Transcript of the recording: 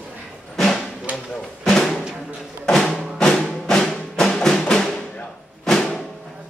Glenn Miller.